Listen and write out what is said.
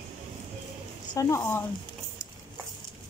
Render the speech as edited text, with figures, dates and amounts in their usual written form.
Sana all.